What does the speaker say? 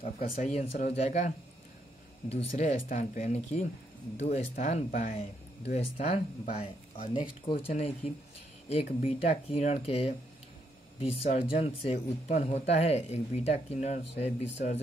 तो आपका सही आंसर हो जाएगा दूसरे स्थान पे, यानी कि दो स्थान बाएं, दो स्थान बाएं। और नेक्स्ट क्वेश्चन है कि एक बीटा किरण के विसर्जन से उत्पन्न होता है, एक बीटा किरण से विसर्जन।